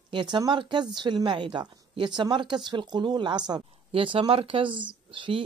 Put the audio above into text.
يتمركز في المعدة، يتمركز في القولون العصبي، يتمركز في.